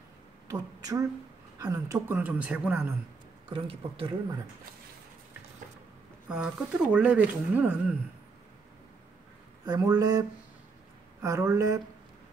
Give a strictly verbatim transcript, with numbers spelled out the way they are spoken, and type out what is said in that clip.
도출하는 조건을 좀 세분하는 그런 기법들을 말합니다. 아, 끝으로 overlap의 종류는 M-overlap, R-overlap,